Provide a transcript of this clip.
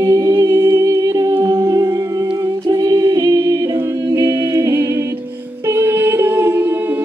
Frieden, Frieden geht, Frieden.